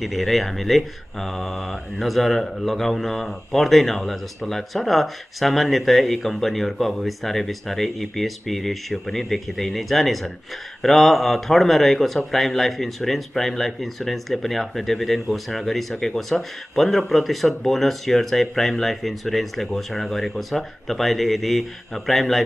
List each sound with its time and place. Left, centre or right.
0.0 s speech: centre